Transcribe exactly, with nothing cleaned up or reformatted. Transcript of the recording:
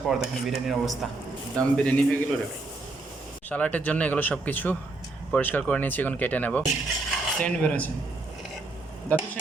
পর দেখেন বিরিয়ানির অবস্থা, দম বিরিয়ানি হয়ে গেল রে ভাই। সালাডের জন্য এগুলো সব কিছু পরিষ্কার করে নিয়েছি, এখন কেটে নেব। সেন্ট বেরোচ্ছে দাদু।